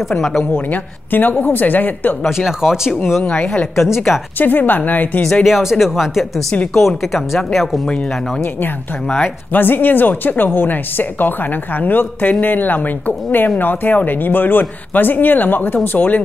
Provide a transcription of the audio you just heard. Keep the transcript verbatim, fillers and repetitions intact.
Cái phần mặt đồng hồ này nhá, thì nó cũng không xảy ra hiện tượng đó chính là khó chịu, ngứa ngáy hay là cấn gì cả. Trên phiên bản này thì dây đeo sẽ được hoàn thiện từ silicone, cái cảm giác đeo của mình là nó nhẹ nhàng, thoải mái. Và dĩ nhiên rồi, chiếc đồng hồ này sẽ có khả năng kháng nước, thế nên là mình cũng đem nó theo để đi bơi luôn. Và dĩ nhiên là mọi cái thông số liên